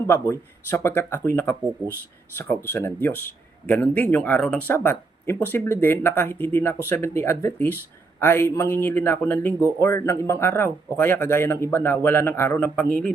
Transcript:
Baboy sapagkat ako'y nakapokus sa kautusan ng Diyos. Ganon din yung araw ng Sabat. Imposible din na kahit hindi na ako Seventh-day Adventist, ay mangingilin na ako ng linggo or ng ibang araw. O kaya kagaya ng iba na wala ng araw ng pangilin.